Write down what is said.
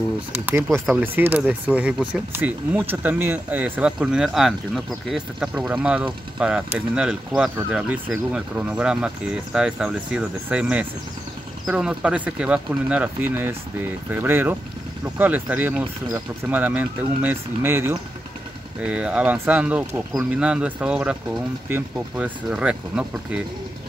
El tiempo establecido de su ejecución? Sí, mucho también se va a culminar antes, ¿no? Porque esto está programado para terminar el 4 de abril según el cronograma que está establecido de 6 meses. Pero nos parece que va a culminar a fines de febrero, lo cual estaríamos aproximadamente un mes y medio avanzando o culminando esta obra con un tiempo pues récord, ¿no? Porque